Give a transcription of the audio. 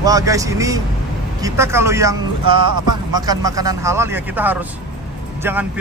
Wah guys, ini kita kalau yang makan makanan halal ya kita harus jangan.